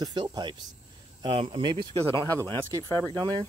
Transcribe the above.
To fill pipes. Maybe it's because I don't have the landscape fabric down there.